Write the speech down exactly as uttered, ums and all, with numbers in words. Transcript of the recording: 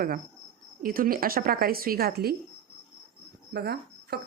बघा, इथून मी अशा प्रकारे सुई घातली. बघा, फक्त.